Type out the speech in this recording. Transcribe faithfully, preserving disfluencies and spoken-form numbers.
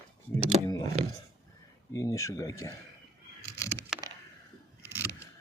Відмінно. І Нішигакі.